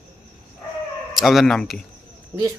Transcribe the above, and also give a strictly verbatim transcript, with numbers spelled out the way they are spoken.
আপনার নাম কি? বিশ।